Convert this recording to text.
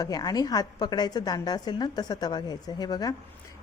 घ्या आणि हात पकडायचा दांडा असेल ना तसा तवा घ्यायचा. हे बघा.